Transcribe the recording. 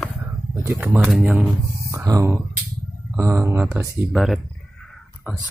Ojek kemarin yang ngatasi baret.